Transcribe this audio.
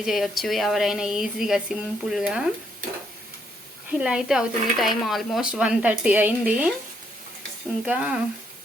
చేయొచ్చు ఎవరైనా ఈజీగా, సింపుల్గా. ఇలా అయితే అవుతుంది. టైం ఆల్మోస్ట్ 1:30 అయింది. ఇంకా.